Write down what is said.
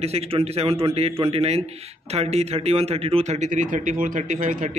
26, 27, 28, 29, 30, 31, 32, 33, 34, 35, 30।